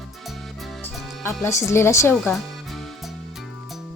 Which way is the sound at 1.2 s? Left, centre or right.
Centre.